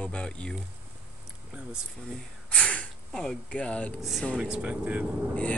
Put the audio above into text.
About you. That was funny. Oh God. So unexpected. Yeah.